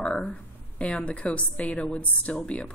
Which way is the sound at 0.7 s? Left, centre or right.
Centre.